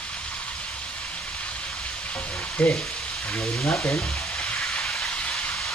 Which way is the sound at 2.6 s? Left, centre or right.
Left.